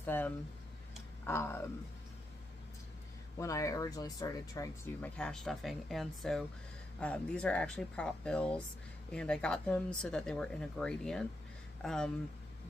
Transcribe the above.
Them when I originally started trying to do my cash stuffing, and so these are actually prop bills, and I got them so that they were in a gradient.